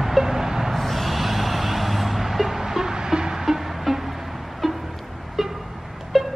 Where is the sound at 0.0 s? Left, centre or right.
Centre.